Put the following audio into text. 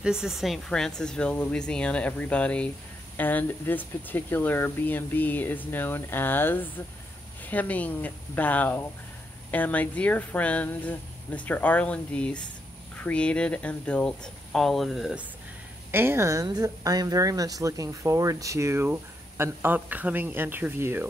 This is St. Francisville, Louisiana, everybody. And this particular B&B is known as Hemingbough. And my dear friend, Mr. Arlen Deese, created and built all of this. And I am very much looking forward to an upcoming interview.